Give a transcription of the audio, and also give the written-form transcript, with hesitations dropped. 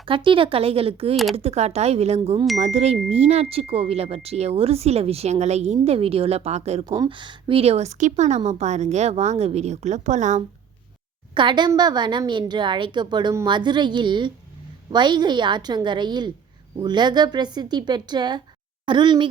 கட்டிடக்கலைகளுக்கு எடுத்துக்காட்டாய் விளங்கும் மதுரை மீனாட்சி கோவிலை பற்றிய ஒரு சில விஷயங்களை இந்த வீடியோவில் பார்க்க இருக்கோம். வீடியோவை ஸ்கிப் பண்ணாமல் பாருங்கள். வாங்க வீடியோக்குள்ளே போகலாம். கடம்ப வனம் என்று அழைக்கப்படும் மதுரையில் வைகை ஆற்றங்கரையில் உலக பிரசித்தி பெற்ற அருள்மிகு